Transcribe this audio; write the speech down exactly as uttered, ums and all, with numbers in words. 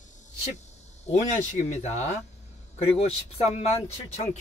십오 년식입니다. 그리고 십삼만 칠천.